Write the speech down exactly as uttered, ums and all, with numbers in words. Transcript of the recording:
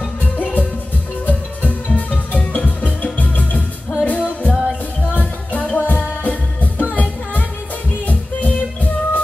พอรูปหล่อชีก็ปากหวานเมื่อขาในสนิทก็ยิ้ม